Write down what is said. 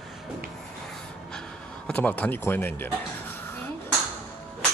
あとまだ谷越えないんだよね。